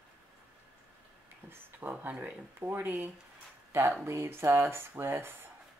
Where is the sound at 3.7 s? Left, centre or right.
Right.